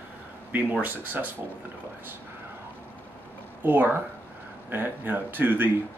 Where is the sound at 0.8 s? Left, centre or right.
Right.